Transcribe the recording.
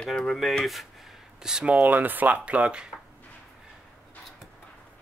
I'm going to remove the small and the flat plug.